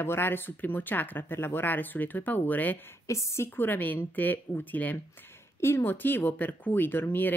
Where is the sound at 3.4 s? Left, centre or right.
Left.